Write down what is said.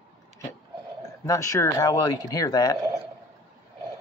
Not sure how well you can hear that.